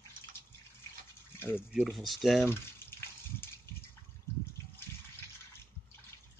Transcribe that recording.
Got a beautiful stem.